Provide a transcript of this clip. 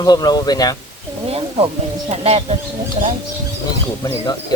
ผมเราบ่เป็นหยัง บ่ยังผมเป็นฉันแดดก็ได้ มีสูตรมันอีกเนาะ.